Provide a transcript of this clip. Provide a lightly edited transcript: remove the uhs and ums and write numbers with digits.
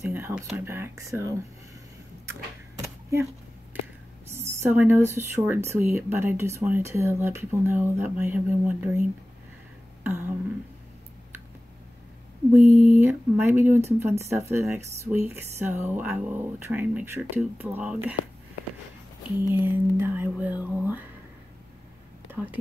Thing that helps my back. So yeah. So I know this was short and sweet, but I just wanted to let people know that might have been wondering. We might be doing some fun stuff the next week, so I will try and make sure to vlog. And I will talk to